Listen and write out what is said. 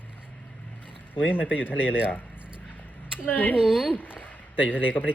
อุ้ยมันไปอยู่ทะเลเลยเหรอ เลย แต่อยู่ทะเลก็ไม่ได้